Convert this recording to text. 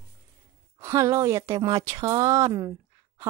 Halo ya teh macan.